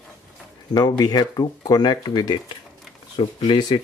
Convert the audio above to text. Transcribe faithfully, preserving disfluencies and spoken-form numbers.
Now we have to connect with it. So place it.